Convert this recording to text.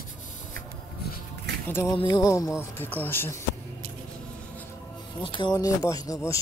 A da vam i ovo malo prikažem. Ok, ovo nije baš dobro.